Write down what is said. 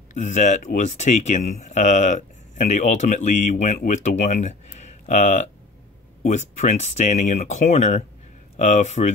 that was taken, and they ultimately went with the one with Prince standing in the corner for